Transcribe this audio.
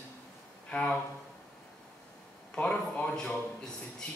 How part of our job is to teach.